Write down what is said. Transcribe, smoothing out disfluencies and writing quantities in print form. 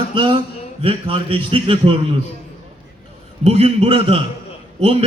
Ve kardeşlikle korunur. Bugün burada 15